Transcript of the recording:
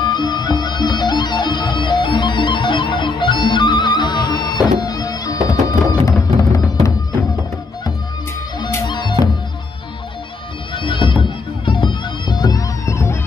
(no speech)